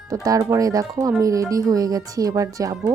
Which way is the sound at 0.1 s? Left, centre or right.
Right.